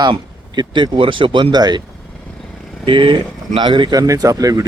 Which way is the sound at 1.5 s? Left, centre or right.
Right.